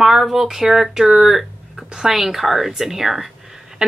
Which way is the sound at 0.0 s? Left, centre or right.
Centre.